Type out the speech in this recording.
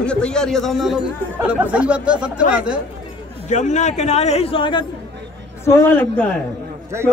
तैयारी है सामने वालों की, मतलब सही बात है, सत्य बात है। जमुना किनारे ही स्वागत शोभा लगता है।